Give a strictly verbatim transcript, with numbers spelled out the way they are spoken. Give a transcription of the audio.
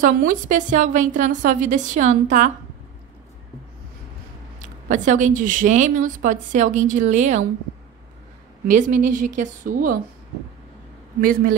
Muito especial que vai entrar na sua vida este ano, tá? Pode ser alguém de Gêmeos, pode ser alguém de Leão. Mesma energia que a sua, mesmo.